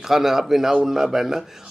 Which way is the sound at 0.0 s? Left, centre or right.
Centre.